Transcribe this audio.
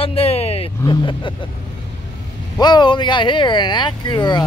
Sunday. Whoa, what we got here? An Acura.